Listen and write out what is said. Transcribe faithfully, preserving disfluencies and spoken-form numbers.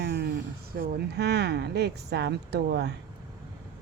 หนึ่งศูนย์ห้าเลขสามตัว